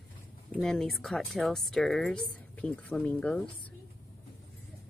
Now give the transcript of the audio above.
And then these cocktail stirs, pink flamingos.